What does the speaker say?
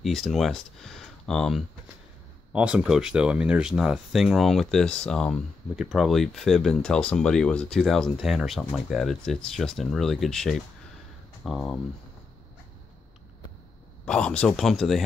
east and west. Awesome coach, though. I mean, there's not a thing wrong with this. We could probably fib and tell somebody it was a 2010 or something like that. It's just in really good shape. Oh, I'm so pumped that they